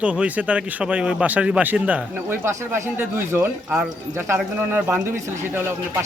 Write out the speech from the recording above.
হয়েছে তারা কি সবাই ওই বাসারই বাসিন্দা? না, ওই পাশের বাসিন্দা দুইজন, আর যাতে আরেকজন ওনার বান্ধবী ছিল সেটা হলো আপনার।